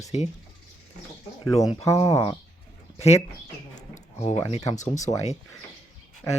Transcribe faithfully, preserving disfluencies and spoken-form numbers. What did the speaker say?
สิ หลวงพ่อ เพชร โอ้อันนี้ทำซุ้มสวย เอ